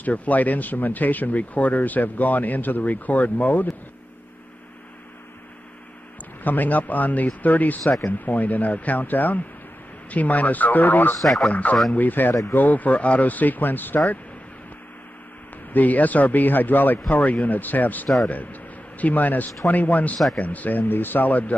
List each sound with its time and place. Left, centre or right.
0.0 s speech: left
6.4 s speech: left
11.1 s speech: centre
11.9 s speech: left
15.7 s a man's voice: left